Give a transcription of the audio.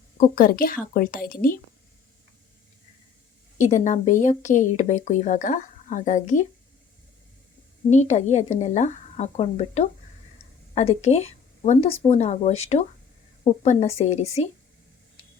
ಕುಕ್ಕರ್ಗೆ ಹಾಕ್ಕೊಳ್ತಾ ಇದ್ದೀನಿ. ಇದನ್ನು ಬೇಯೋಕ್ಕೆ ಇಡಬೇಕು ಇವಾಗ. ಹಾಗಾಗಿ ನೀಟಾಗಿ ಅದನ್ನೆಲ್ಲ ಹಾಕ್ಕೊಂಡ್ಬಿಟ್ಟು ಅದಕ್ಕೆ 1 ಸ್ಪೂನ್ ಆಗುವಷ್ಟು ಉಪ್ಪನ್ನು ಸೇರಿಸಿ.